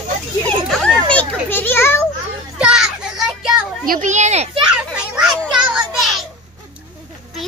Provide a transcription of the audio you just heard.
I want to make a video. Stop! Let go. You be in it. Seriously, let go of me.